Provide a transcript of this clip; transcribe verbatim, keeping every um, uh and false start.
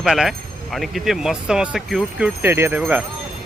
रुपयाला आहे आणि किती मस्त मस्त cute cute teddy आहे ते बघा.